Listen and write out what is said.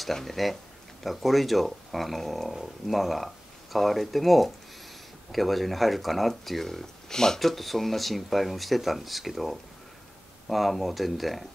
したんでね。だからこれ以上馬が買われても競馬場に入るかなっていう、まあちょっとそんな心配もしてたんですけど、まあもう全然。